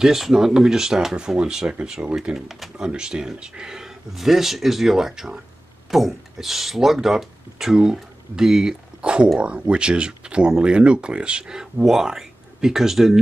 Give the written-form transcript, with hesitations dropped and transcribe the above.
This, no, let me just stop it for 1 second so we can understand this. This is the electron. Boom. It's slugged up to the core, which is formerly a nucleus. Why? Because the